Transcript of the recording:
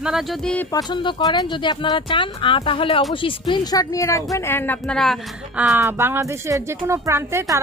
আপনারা যদি পছন্দ করেন, যদি আপনারা চান, তাহলে অবশ্যই স্ক্রিনশট নিয়ে রাখবেন। অ্যান্ড আপনারা বাংলাদেশের যে কোনো প্রান্তে তারা।